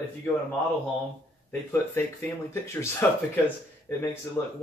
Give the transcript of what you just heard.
If you go in a model home, they put fake family pictures up because it makes it look